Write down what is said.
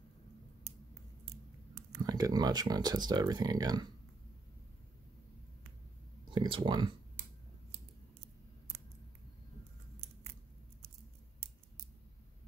Not getting much. I'm going to test everything again. I think it's 1.